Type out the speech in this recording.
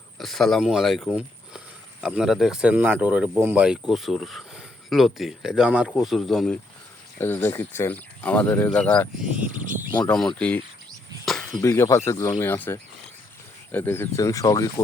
আসসালামু আলাইকুম। আপনারা দেখছেন নাটোরের বোম্বাই কচুর লতি। এটা আমার কচুর জমি, এই যে দেখিচ্ছেন আমাদের এই জায়গায় মোটামুটি বিঘে পাঁচেক জমি আছে। এই দেখিচ্ছেন সবই।